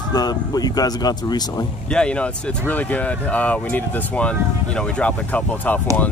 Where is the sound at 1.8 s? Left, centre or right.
Centre.